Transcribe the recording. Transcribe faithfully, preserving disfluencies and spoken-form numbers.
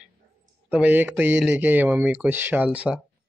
तो भाई एक तो ये लेके आई है मम्मी कुछ शाल सा।